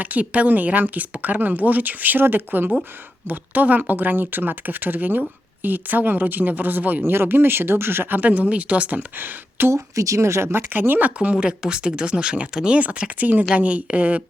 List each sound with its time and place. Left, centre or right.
0.0 s speech: right
8.2 s speech: right
9.0 s speech: right
9.7 s speech: right
11.2 s speech: centre